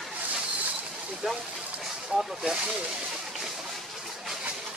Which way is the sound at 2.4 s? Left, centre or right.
Right.